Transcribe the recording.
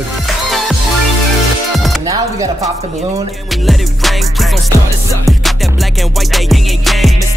Now we got to pop the balloon. We let it rain, please don't start us up. Got that black and white, that yin and yang.